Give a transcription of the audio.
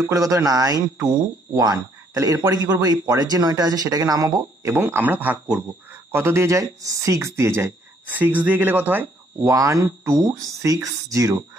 করলে কত হয়? 9 2 1। তাহলে এরপরে কি করবো? এই পরের যে 9টা আছে সেটাকে নামাবো এবং আমরা ভাগ করব। কত দিয়ে যায়? 6 দিয়ে যায়। 6 দিয়ে গেলে কত হয়? 1 2 6 0।